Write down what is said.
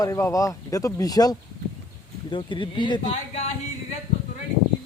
আরে বাবা, এটা তো বিশাল, এটা কি বিলেতি।